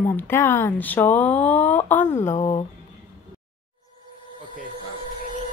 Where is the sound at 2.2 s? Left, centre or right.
Left.